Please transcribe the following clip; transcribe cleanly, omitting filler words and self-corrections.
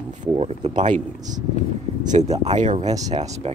For the Bidens. So the IRS aspect.